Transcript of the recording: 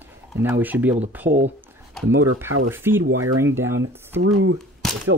And now we should be able to pull the motor power feed wiring down through the fill.